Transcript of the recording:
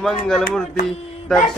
Mangalmurti.